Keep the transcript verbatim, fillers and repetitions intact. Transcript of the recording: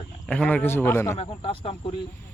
এখন আর কিছু বলে না। এখন কাজ কাম করি।